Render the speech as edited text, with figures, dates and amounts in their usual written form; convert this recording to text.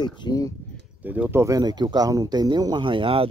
Direitinho, entendeu? Eu tô vendo aqui o carro não tem nenhum arranhado.